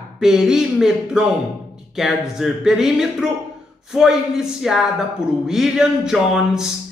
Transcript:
perimetron, que quer dizer perímetro, foi iniciada por William Jones